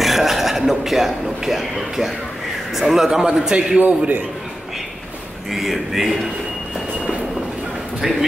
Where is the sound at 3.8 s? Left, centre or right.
Right.